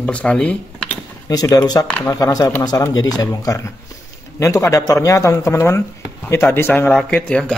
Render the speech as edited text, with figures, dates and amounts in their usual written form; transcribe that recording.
Simpel sekali. Ini sudah rusak karena saya penasaran, jadi saya bongkar. Nah, ini untuk adaptornya teman-teman. Ini tadi saya ngerakit ya, nggak